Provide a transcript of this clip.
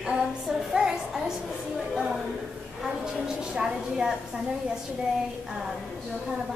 So first, I just want to see how you changed your strategy up, because I know yesterday you were kind of